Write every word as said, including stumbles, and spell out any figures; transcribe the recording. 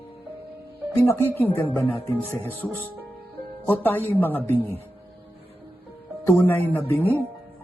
Pinakikinggan ba natin si Jesus o tayo'y mga bingi? Tunay na bingi?